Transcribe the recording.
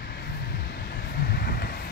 (no speech)